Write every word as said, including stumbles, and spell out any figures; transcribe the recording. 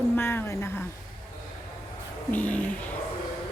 มากเลยนะคะ มี